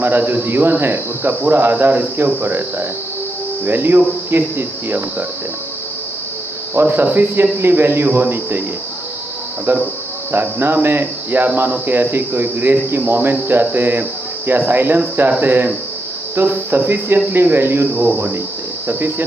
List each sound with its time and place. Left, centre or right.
0.0 s speech: right
6.7 s speech: right
9.7 s speech: right